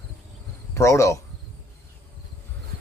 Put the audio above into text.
Proto.